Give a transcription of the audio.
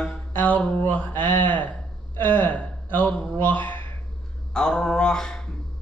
Ar-Rah.